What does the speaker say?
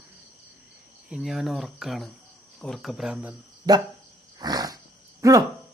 ഇനി അവൻ ഉറക്കാണ്, ഉറക്കഭ്രാന്തൻ. ഡാ. ഇങ്ങോ.